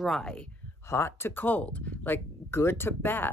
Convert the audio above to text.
Dry, hot to cold, like good to bad.